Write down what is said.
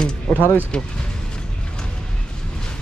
उठा दो इसको।